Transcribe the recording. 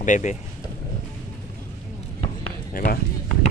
Bebe. Diba?